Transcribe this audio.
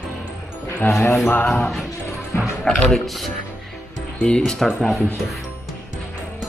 Ayan mga Katolits, i-start natin siya.